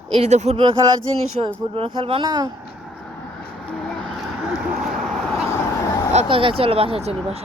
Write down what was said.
এটি তো ফুটবল খেলার জিনিস, হয় ফুটবল খেলবা না? একা একা চলো বাসা, চলি বাসা।